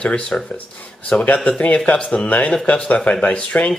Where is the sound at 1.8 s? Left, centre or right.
Centre.